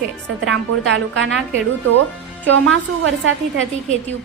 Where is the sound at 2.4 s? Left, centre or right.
Right.